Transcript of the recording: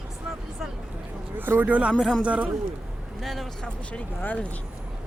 আর ওইটা হলো আমির হামজার। لا لا ما تخافوش عليك.